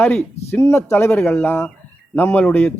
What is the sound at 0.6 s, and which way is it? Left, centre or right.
A man's voice, left.